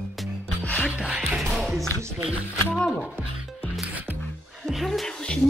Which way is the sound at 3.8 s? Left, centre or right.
Right.